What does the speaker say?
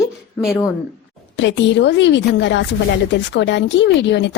Maroon. ప్రతిరోజు ఈ విధంగా రాశి ఫలాలు తెలుసుకోవడానికి వీడియోని.